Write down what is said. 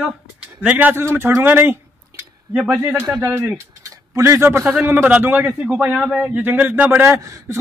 लेकिन आज को मैं छोड़ूंगा नहीं, ये बच नहीं सकता अब ज़्यादा दिन। पुलिस और प्रशासन को मैं बता दूंगा कि इसकी गुफा यहाँ पे है, ये जंगल इतना बड़ा है, इसको।